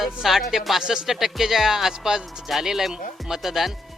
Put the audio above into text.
60 ते 65 टक्केच्या आसपास झालेलं आहे मतदान.